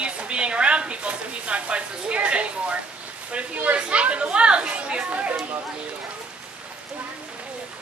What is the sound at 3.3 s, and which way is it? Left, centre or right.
Speech, right.